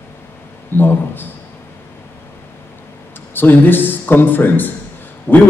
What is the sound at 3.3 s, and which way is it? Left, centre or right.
A man's voice, left.